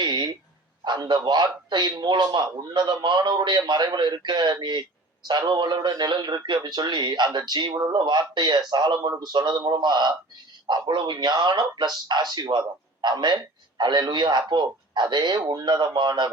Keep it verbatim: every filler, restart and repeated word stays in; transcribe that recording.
அந்த வார்த்தையின் மூலமா உன்னதமானவருடைய மறைவுல இருக்க நீ சர்வ வல்லவருடைய நிழல் இருக்கு அப்படின்னு சொல்லி அந்த ஜீவனுள்ள வார்த்தைய சாலமோனுக்கு சொன்னது மூலமா அவ்வளவு ஞானம் பிளஸ் ஆசீர்வாதம். ஆமென், அல்லேலூயா. அப்போ அதே உன்னதமான.